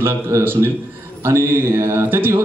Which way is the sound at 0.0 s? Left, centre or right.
Right.